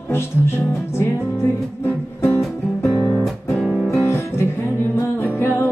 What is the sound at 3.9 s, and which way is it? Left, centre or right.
Music, left.